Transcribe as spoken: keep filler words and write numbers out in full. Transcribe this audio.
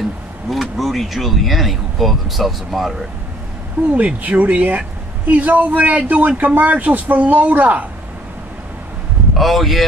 Rudy Giuliani, who called themselves a moderate. Rudy Giuliani? He's over there doing commercials for Loda. Oh, yeah.